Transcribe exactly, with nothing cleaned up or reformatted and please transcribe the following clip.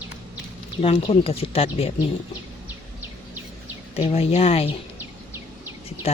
บางคนก็สิตัดแบบนี้ แต่ว่ายาย สิตัด